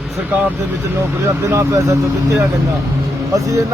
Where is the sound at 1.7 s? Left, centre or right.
Right.